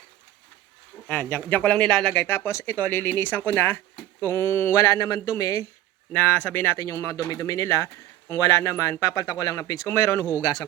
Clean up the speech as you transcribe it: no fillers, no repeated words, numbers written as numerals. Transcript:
Yan, diyan ko lang nilalagay. Tapos ito, lilinisan ko na. Kung wala naman dumi, na sabihin natin yung mga dumi-dumi nila, kung wala naman, papalitan ko lang ng feeds. Kung mayroon, huhugasan.